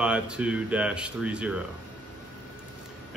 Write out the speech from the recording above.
52-30.